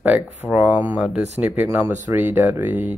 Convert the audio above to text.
Back from the sneak peek number 3 that we